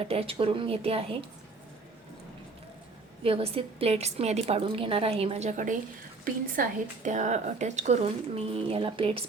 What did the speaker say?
Attach करून घेते आहे. व्यवस्थित प्लेट्स मी आधी पाडून घेणार आहे. माझ्याकडे पिन्स आहेत, त्या अटॅच करून मी याला प्लेट्स.